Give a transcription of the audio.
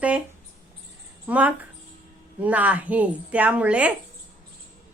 ते मग नाही. त्यामुळे.